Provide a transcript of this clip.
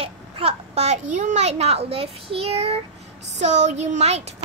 But you might not live here, so you might.